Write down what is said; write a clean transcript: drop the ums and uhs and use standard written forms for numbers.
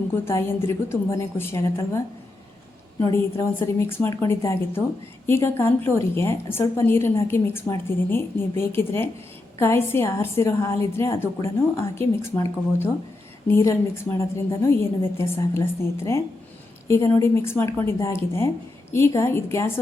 ನಿಮಗೂ ತಾಯಿಯಂದ್ರಿಗೂ ತುಂಬಾ ಖುಷಿ ಆಗುತ್ತಲ್ವ? ನೋಡಿ, ಈ ಥರ ಒಂದ್ಸರಿ ಮಿಕ್ಸ್ ಮಾಡ್ಕೊಂಡಿದ್ದಾಗಿತ್ತು. ಈಗ ಕಾರ್ನ್ಫ್ಲೋರಿಗೆ ಸ್ವಲ್ಪ ನೀರನ್ನು ಹಾಕಿ ಮಿಕ್ಸ್ ಮಾಡ್ತಿದ್ದೀನಿ. ನೀವು ಬೇಕಿದ್ದರೆ ಕಾಯಿಸಿ ಆರಿಸಿರೋ ಹಾಲಿದ್ದರೆ ಅದು ಕೂಡ ಹಾಕಿ ಮಿಕ್ಸ್ ಮಾಡ್ಕೋಬೋದು. ನೀರಲ್ಲಿ ಮಿಕ್ಸ್ ಮಾಡೋದ್ರಿಂದನೂ ಏನು ವ್ಯತ್ಯಾಸ ಆಗಲ್ಲ ಸ್ನೇಹಿತರೆ. ಈಗ ನೋಡಿ, ಮಿಕ್ಸ್ ಮಾಡ್ಕೊಂಡಿದ್ದಾಗಿದೆ. ಈಗ ಇದು ಗ್ಯಾಸ್.